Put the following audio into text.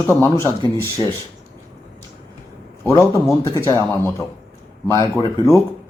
শত মানুষ আজকে নিঃশেষ। ওরাও তো মন থেকে চায় আমার মতো মায়ের করে ফেলুক।